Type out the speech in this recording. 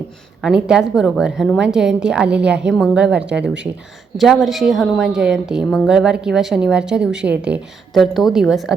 आणि त्याचबरोबर हनुमान जयंती आलेली आहे मंगळवारच्या दिवशी. ज्या वर्षी हनुमान जयंती मंगळवार किंवा शनिवारच्या दिवशी येते तर तो दिवस.